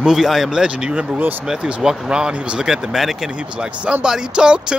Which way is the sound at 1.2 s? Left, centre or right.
Right.